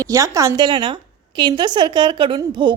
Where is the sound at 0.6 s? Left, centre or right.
Right.